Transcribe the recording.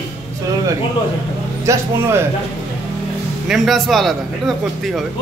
16 গাড়ি। 15,000 টাকা। Just 15,000। Name transfer আলাদা, এটা তো করতেই হবে।